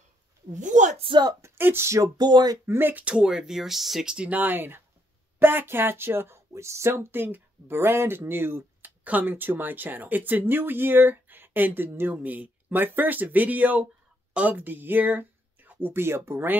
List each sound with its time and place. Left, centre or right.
1.4 s speech: right
1.9 s speech: right
2.6 s speech: right
3.1 s speech: centre
4.3 s speech: right
9.0 s speech: right